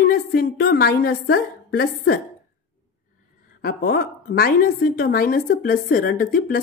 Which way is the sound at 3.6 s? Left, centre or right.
Left.